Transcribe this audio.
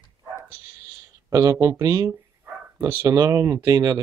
Mais uma comprinha. Nacional, não tem nada.